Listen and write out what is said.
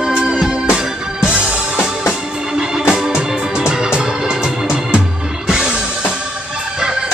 (no speech)